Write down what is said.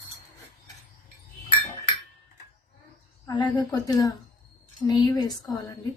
అలాగే కొద్దిగా నెయ్యి వేసుకోవాలండి.